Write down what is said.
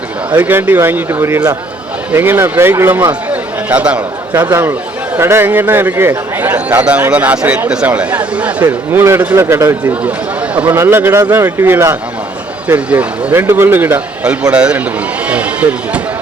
அதுக்காண்டி வாங்கிட்டு போறீங்களா? எங்கண்ணா பேய்க்குளமா? சாத்தான்குளம். சாத்தான்குளம். கடை எங்கண்ணா இருக்கு? சாத்தான்குளம், நாசரேத், திசைமலை. சரி, 3 இடத்துல கடை வச்சிருக்கீங்க. அப்போ நல்ல கடை தான் வெட்டுவீங்களா? ஆமாம். சரி சரி. 2 பல்லு கடை. பல் போடாது, 2 பல். சரி சரி.